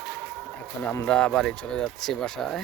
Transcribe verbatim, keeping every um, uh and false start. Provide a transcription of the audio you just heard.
এখন আমরা বাড়ি চলে যাচ্ছি বাসায়।